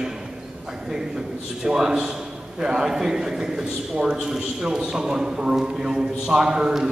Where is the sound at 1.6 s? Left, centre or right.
Centre.